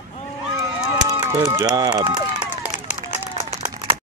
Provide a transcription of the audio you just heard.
Good job.